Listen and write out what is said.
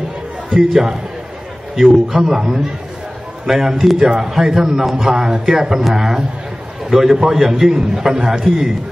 ที่จะ อยู่ข้างหลัง ในอันที่จะให้ท่านนำพาแก้ปัญหา โดยเฉพาะอย่างยิ่งปัญหาที่